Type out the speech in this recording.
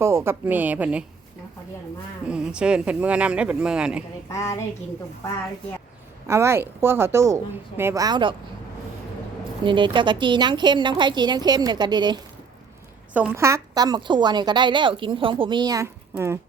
โป้กับแม่เพิ่นนี่ นะเขาเรียกมา เชิญเพิ่นเมื่อนำได้เพิ่นเมื่อนี่ ก็ได้ปลาได้กินต้มปลาได้แจ่ว เอาไว้ครัวเขาตู้แม่บ่เอาดอก นี่เด้เจ้ากะจีนางเข้มนางไผจีนางเข้มเนี่ยก็ดีเด้ สมพักตำหมักถั่วเนี่ยก็ได้แล้วกินของผู้เมีย